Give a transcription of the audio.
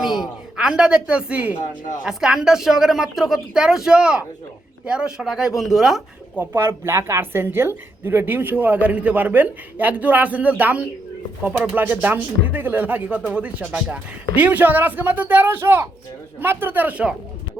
আন্ডা দেখতেছি আজকে, আন্ডার সহকারে মাত্র কত? 1300। 1300 টাকায় বন্ধুরা কপার ব্ল্যাক আর্সেঞ্জেল দুটো ডিম সহকারে নিতে পারবেন। এক জোড়া আর্সেঞ্জেল দাম, কপার ব্ল্যাকের দাম দিতে গেলে লাগে কত? 2500 টাকা। ডিম সহকারে আজকে মাত্র 1300, মাত্র 1300।